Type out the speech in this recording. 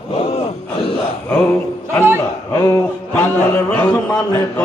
আল্লাহ আল্লাহ। পাগল রহমান।